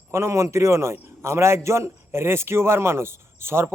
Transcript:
কোনো মন্ত্রীও নয়, আমরা একজন রেস্কিউবার মানুষ। সর্প।